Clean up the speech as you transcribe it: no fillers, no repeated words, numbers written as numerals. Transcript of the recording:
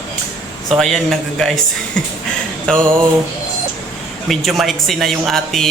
So ayan na guys. So medyo maiksi na yung ating